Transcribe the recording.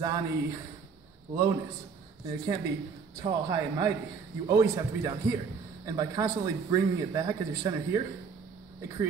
Zanni lowness. And it can't be tall, high, and mighty. You always have to be down here. And by constantly bringing it back as your center here, it creates